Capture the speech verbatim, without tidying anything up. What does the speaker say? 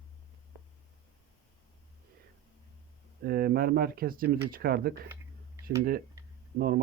E, mermer kesicimizi çıkardık. Şimdi normal.